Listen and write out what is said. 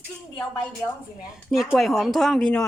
กิ่งเดียวใบเดียวจังซี่แหม นี่กล้วยหอมทองพี่น้อง